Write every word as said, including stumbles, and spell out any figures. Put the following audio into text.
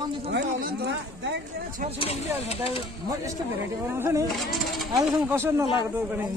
म यस्तो भेराइटी बनाउँछु नि, अहिलेसम्म कसरी नलागेको पनि।